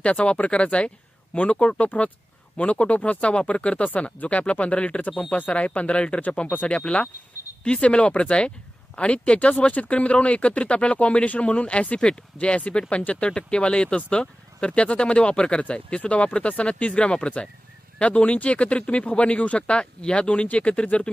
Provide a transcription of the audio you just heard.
त्याचा वापर करायचा आहे. मोनोक्रोटोफॉसचा वापर करत असताना जो काय आपला 15 लिटरचा पंप असणार आहे, 15 लिटरच्या पंपासाठी आपल्याला 30 ml वापरायचा आहे. आणि त्याच्यासोबत शेतकरी मित्रांनो एकत्रित आपल्याला कॉम्बिनेशन म्हणून ॲसिफेट, जे ॲसिफेट 75% वाले येत असतं, तर त्याचा त्यामध्ये वापर करायचा आहे. ते सुद्धा वापरत असताना 30 ग्रॅम वापरायचा आहे. या दोन्हींची एकत्रित तुम्ही फवारणी घेऊ शकता. या दोन्हींची एकत्रित जर तुम्ही